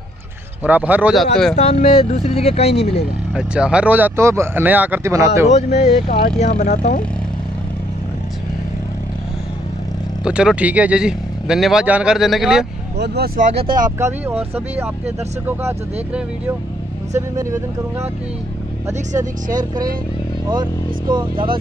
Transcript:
और आप हर रोज़ आते हो? राजस्थान में दूसरी जगह कहीं नहीं मिलेगा। अच्छा, हर रोज़ आते हो, नया आकृति बनाते हो? रोज़ मैं एक आर्ट यहाँ बनाता हूँ। अच्छा, तो चलो ठीक है अजय जी, धन्यवाद जानकारी देने के लिए। बहुत बहुत स्वागत है आपका भी और सभी आपके दर्शकों का जो देख रहे हैं वीडियो, उनसे भी मैं निवेदन करूंगा कि अधिक से अधिक शेयर करें और इसको ज़्यादा।